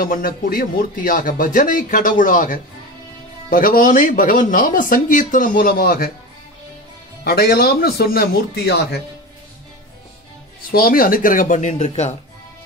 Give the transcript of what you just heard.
பண்ணக்கூடிய மூர்த்தியாக, பஜனை கடவுளாக, பகவானை பகவன் நாம சங்கீர்த்தனம் மூலமாக அடையலாம்னு சொன்ன மூர்த்தியாக சுவாமி அனுகிரகம் பண்ணிட்டு இருக்கார்.